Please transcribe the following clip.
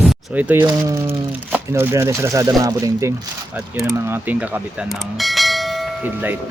So ito yung in-order natin sa Lazada, mga butingting. At yun ang mga ating kakabitan ng headlight.